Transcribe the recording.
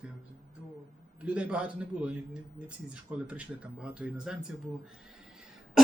Ну, людей багато не було, не всі зі школи прийшли, там багато іноземців було.